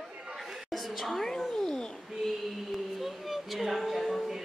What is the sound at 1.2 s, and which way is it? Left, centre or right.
Cat, centre.